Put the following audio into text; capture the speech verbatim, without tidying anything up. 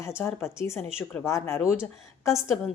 હજાર પચીસ અને શુક્રવારના રોજ કષ્ટભંજન.